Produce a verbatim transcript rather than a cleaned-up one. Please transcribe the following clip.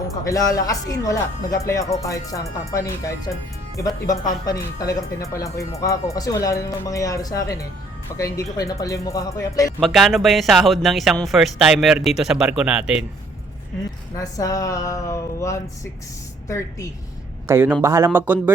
Akong kakilala. As in, wala. Nag-apply ako kahit saan company, kahit saan iba't ibang company. Talagang kinapalan ko yung mukha ko. Kasi wala rin naman mangyayari sa akin eh. Pagka hindi ko kinapal yung mukha ko, eh, apply. Magkano ba yung sahod ng isang first timer dito sa barko natin? Nasa one six thirty. Kayo nang bahalang mag-convert.